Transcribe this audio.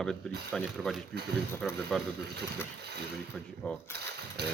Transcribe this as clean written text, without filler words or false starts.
Nawet byli w stanie prowadzić piłkę, więc naprawdę bardzo duży sukces, jeżeli chodzi o